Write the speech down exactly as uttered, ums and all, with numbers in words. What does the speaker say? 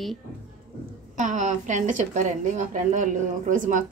మా ఫ్రెండ్ చెప్పారండి. మా ఫ్రెండ్ వాళ్ళు ఒకరోజు మాకు.